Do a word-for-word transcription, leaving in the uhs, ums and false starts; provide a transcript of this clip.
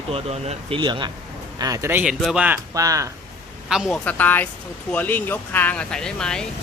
ตัวตัวเนื้อสีเหลืองอ่ะ อ่า จะได้เห็นด้วยว่าว่า ถ้าหมวกสไตล์ touring ยกคางอ่ะใส่ได้ไหม